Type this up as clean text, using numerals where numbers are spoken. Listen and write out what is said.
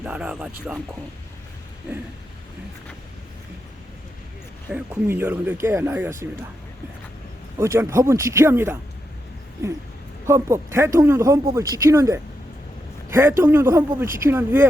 나라 같지도 않고, 국민 여러분들 깨어나야겠습니다. 어쩐 법은 지켜야 합니다. 헌법, 대통령도 헌법을 지키는데, 대통령도 헌법을 지키는데 왜?